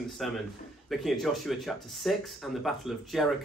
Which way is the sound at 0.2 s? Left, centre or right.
Centre.